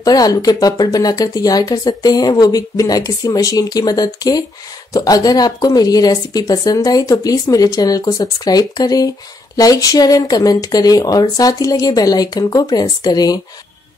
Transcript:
पर आलू के पापड़ बनाकर तैयार कर सकते हैं, वो भी बिना किसी मशीन की मदद के। तो अगर आपको मेरी ये रेसिपी पसंद आई तो प्लीज़ मेरे चैनल को सब्सक्राइब करें, like, share and comment करें और साथ ही लगे बेल आइकन को प्रेस करें।